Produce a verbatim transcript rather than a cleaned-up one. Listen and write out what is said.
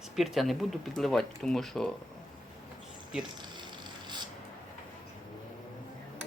Спирт я не буду підливати, тому що спирт.